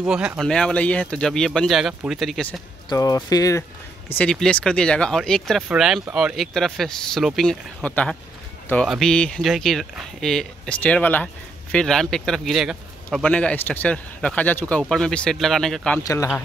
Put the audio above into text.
वो है और नया वाला ये है। तो जब ये बन जाएगा पूरी तरीके से तो फिर इसे रिप्लेस कर दिया जाएगा। और एक तरफ रैंप और एक तरफ स्लोपिंग होता है। तो अभी जो है कि ये स्टेयर वाला है, फिर रैंप एक तरफ गिरेगा और बनेगा। स्ट्रक्चर रखा जा चुका, ऊपर में भी सेट लगाने का काम चल रहा है।